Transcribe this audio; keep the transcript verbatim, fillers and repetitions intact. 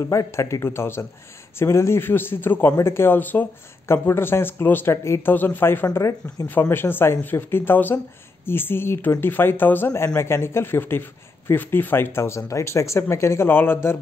By thirty-two thousand. Similarly, if you see through COMEDK also, computer science closed at eight thousand five hundred, information science fifteen thousand, E C E twenty-five thousand and mechanical fifty, fifty-five thousand, right? So except mechanical, all other